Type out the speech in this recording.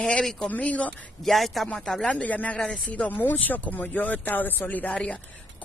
Heavy conmigo, ya estamos hasta hablando, ya me ha agradecido mucho como yo he estado de solidaria.